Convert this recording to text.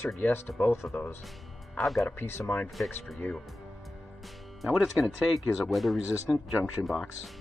Answered yes to both of those. I've got a peace of mind fix for you. Now what it's going to take is a weather-resistant junction box.